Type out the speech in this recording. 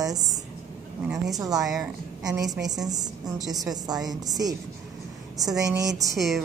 We know he's a liar, and these Masons and Jesuits lie and deceive. So they need to